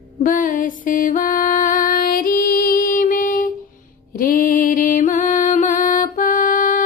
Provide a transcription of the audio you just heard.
बसवारी में रे रे मा मा पा।